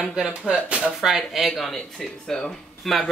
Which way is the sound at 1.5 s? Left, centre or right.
Centre.